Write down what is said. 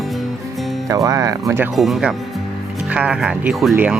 แต่ว่ามันจะคุ้มกับ ค่าอาหารที่คุณเลี้ยง